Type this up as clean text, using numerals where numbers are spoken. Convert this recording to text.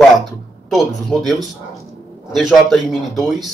4, todos os modelos. DJI Mini 2.